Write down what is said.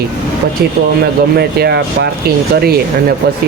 પછી તો અમે ગમે ત્યાં પાર્કિંગ કરી અને પછી.